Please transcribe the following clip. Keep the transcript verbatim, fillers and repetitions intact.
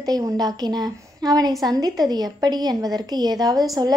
உண்டாக்கின. அவனை சந்தித்தது எப்படி என்பதற்கு ஏதாவது சொல்ல.